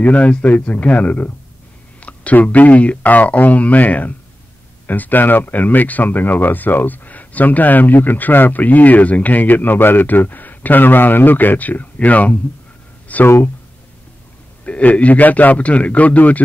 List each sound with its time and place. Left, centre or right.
0.0 s speech: left
13.1 s a sound: left
14.6 s speech: left